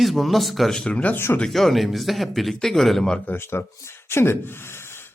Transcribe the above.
Biz bunu nasıl karıştırmayacağız? Şuradaki örneğimizde hep birlikte görelim arkadaşlar. Şimdi.